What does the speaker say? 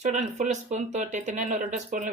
చూడండి, full spoon తోటి అయితే నేను 2 స్పూన్లు.